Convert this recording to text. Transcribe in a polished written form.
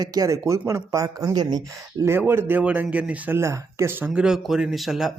ક્યારે કોઈ પણ પાક અંગેની લેવડ દેવડ અંગેની સલાહ કે સંગ્રહખોરીની સલાહ.